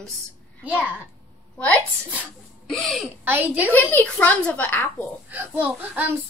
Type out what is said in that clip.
Yeah. What? I do. There can't be crumbs of an apple. Well,